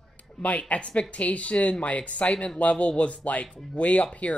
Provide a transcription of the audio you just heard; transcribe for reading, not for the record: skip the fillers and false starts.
My expectation, my excitement level was like way up here.